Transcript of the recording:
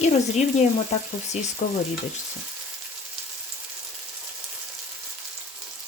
І розрівнюємо так по всій сковорідочці.